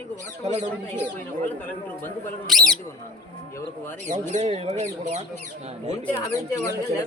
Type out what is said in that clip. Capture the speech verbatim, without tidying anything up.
వాస్తవంగా పోయిన వాళ్ళు తలమిత్రులు బంధు బలగం అంతమంది ఉన్నారు. ఎవరికి వారే ఉంటే ఆదరించే వాళ్ళు.